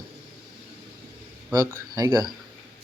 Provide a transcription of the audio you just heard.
बघ, आहे का?